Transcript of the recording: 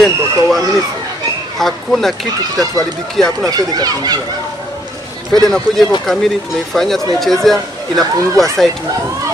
Kwa uaminifu, hakuna kitu kitatuharibikia, hakuna fedha itapungua. Fedha inakuja iko kamili, tunaifanyia, tunaichezea, inapungua site huko.